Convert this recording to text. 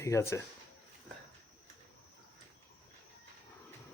ঠিক আছে।